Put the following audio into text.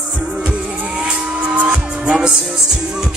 To be promises to.